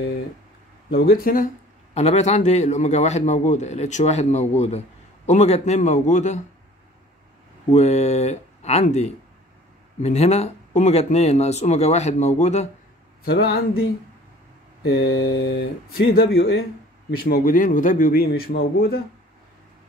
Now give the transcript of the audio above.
لو جيت هنا أنا بقيت عندي الاوميجا 1 موجودة، ال H 1 موجودة، اوميجا 2 موجودة، وعندي من هنا اوميجا 2 ناقص اوميجا 1 موجودة. فبقى عندي في W A مش موجودين و W B مش موجودة.